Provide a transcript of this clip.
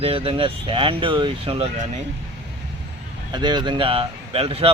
అదేవిధంగా శాండ్ విషయంలో కానీ, అదేవిధంగా బెల్ట్ షాప్.